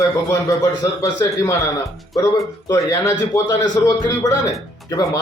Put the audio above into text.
ભગવાનભાઈ ભટ્ટ સરપંચ છે ટીમાણાના, બરોબર? તો એનાથી પોતાને શરૂઆત કરવી પડે ને કે ભાઈ.